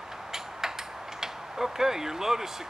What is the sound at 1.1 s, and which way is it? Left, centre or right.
Mechanisms, centre.